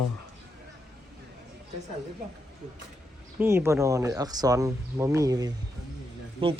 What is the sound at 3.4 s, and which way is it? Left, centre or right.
Speech, centre.